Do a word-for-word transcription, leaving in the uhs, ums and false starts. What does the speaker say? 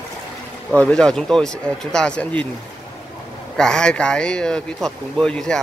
Rồi bây giờ chúng tôi sẽ, chúng ta sẽ nhìn cả hai cái kỹ thuật cùng bơi như thế nào.